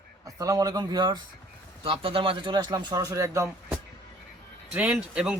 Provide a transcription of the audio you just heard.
আসসালামু আলাইকুম ভিউয়ার্স, তো আপনাদের মাঝে চলে আসলাম সরাসরি একদম ট্রেন্ড এবং